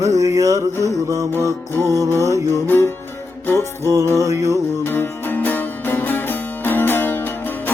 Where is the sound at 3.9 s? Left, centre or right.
Right.